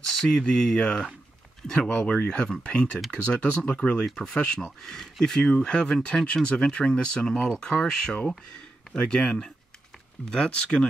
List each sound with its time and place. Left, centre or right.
0.1 s speech: centre